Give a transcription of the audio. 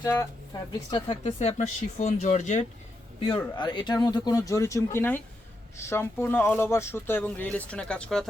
ফ্যাব্রিক্সটা থাকতেছে আপনার chiffon georgette pure, আর এটার মধ্যে কোনো জরি চুমকি নাই, সম্পূর্ণ অল ওভার সুতো এবং রিয়েল স্টোনে কাজ করা।